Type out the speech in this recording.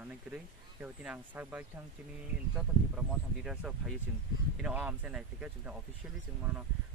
Kwrwi tei tini ang sak baithang chini joto Tipra Motha leaders rok phaiwi chwng tini o amchai naiphaikha, chwng officially chwng mono.